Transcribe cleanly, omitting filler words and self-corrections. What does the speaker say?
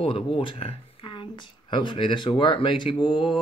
Pour the water. And hopefully this will work, matey boy.